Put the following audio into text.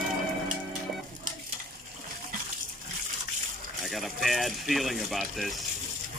I got a bad feeling about this.